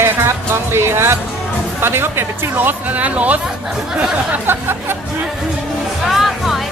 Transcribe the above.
ครับน้องลีครับ ตอนนี้ก็เปลี่ยนเป็นชื่อโรสแล้วนะโรส ก็ขอให้